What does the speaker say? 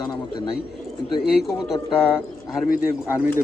জানা মতে নাই। কিন্তু এই কবুতরটা আর্মিতে।